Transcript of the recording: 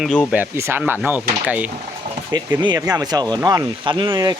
อยู่แบบอีสานบ้านเฮาพุ่น ไก่เป็ดก็มีครับ ยามมื้อเช้าก็นอนขัน